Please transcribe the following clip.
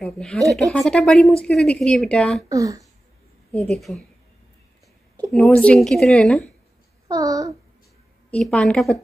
हाथ हटा, हाथ हटा, बड़ी मुश्किल से दिख रही है बेटा। ये देखो, नोज रिंग की तरह है ना। हाँ। ये पान का पत्ता।